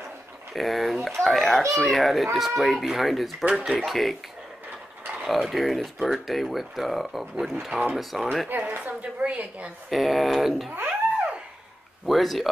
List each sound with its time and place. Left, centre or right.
0.5 s speech: centre
3.4 s speech: centre
3.7 s speech: centre
5.2 s speech: centre
8.5 s a woman's voice: right
9.8 s speech: centre
10.7 s a sound: right
12.1 s speech: centre